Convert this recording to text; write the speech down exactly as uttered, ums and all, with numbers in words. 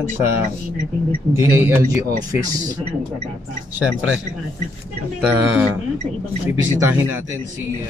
Sa D I L G office. Siyempre. At uh, bibisitahin natin si